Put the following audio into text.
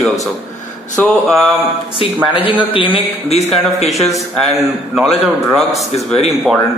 Also. So, see, managing a clinic, these kind of cases and knowledge of drugs is very important.